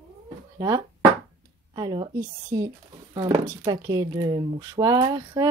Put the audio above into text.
Voilà. Alors ici, un petit paquet de mouchoirs.